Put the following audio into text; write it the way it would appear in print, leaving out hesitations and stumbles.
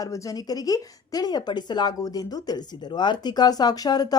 ಸಾರ್ವಜನಿಕರಿಗೆ ತಿಳಿಯಪಡಿಸಲಾಗುವುದೆಂದು ತಿಳಿಸಿದರು. ಆರ್ಥಿಕ ಸಾಕ್ಷರತಾ.